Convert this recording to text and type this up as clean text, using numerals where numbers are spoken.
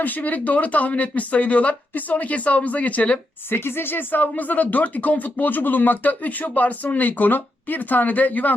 Şimdilik doğru tahmin etmiş sayılıyorlar. Bir sonraki hesabımıza geçelim. 8. hesabımızda da 4 ikon futbolcu bulunmakta. 3'ü Barcelona ikonu. Bir tane de Juventus.